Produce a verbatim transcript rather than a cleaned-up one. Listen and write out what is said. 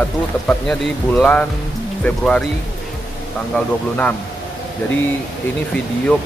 Tepatnya di bulan Februari tanggal dua puluh enam. Jadi ini video.